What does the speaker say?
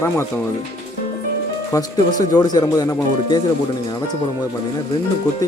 மாற்றோம். அது ஃபஸ்ட்டு ஜோடி சேரும்போது என்ன பண்ணுவோம், ஒரு கேஜில் போட்டு நீங்கள் அடைச்சி போடும்போது பார்த்தீங்கன்னா ரெண்டும் கொத்தி.